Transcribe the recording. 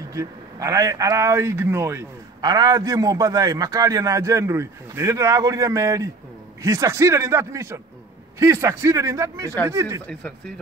Aingĩ ara ignore, arathiĩ Mombatha ĩ makaria na general nĩ ndaragũrire meri. He succeeded in that mission. He succeeded in that mission, isn't it? He succeeded.